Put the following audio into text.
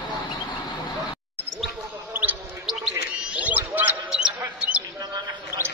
هو المتصرف في ملكه، هو الواحد الأحد. إنما نحن.